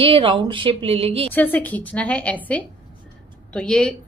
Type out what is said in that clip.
ये round shape ले लेगी, अच्छे से खींचना है ऐसे, तो ये।